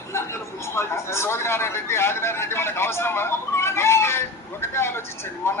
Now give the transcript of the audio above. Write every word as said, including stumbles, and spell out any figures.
సోదినారాయణ రెడ్డి, ఆదినారాయణ రెడ్డి మనకు అవసరమా? ఒకటే ఒకటే ఆలోచించండి. మొన్న.